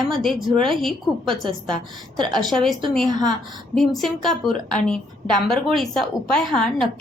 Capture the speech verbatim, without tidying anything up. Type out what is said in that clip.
मध्ये झुरळही खूपच असतात. तर अशा वेळेस तुम्ही हा भीमसेन कापूर आणि डांबर गोळीचा उपाय हा नक्की.